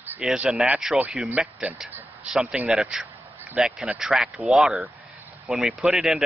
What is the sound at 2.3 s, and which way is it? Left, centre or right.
Speech, centre.